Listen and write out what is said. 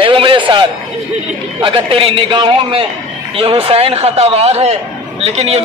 उम्र साथ, अगर तेरी निगाहों में ये हुसैन खतावार है, लेकिन ये।